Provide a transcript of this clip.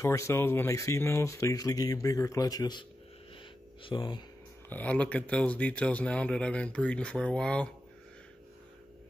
Torsos, when they females, they usually give you bigger clutches. So I look at those details now that I've been breeding for a while.